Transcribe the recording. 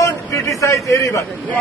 Don't criticize anyone.